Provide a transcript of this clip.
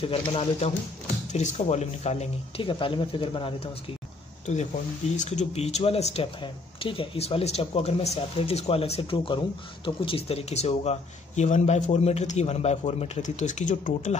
Figure बना लेता हूँ, फिर इसका वॉल्यूम निकालेंगे, ठीक है। पहले मैं फिगर बना लेता हूँ उसकी। तो देखो इसके जो बीच वाला स्टेप है, ठीक है, इस वाले स्टेप को अगर मैं सेपरेट इसको अलग से ड्रॉ करूँ तो कुछ इस तरीके से होगा। ये 1/4 मीटर थी, 1/4 मीटर थी, तो इसकी जो टोटल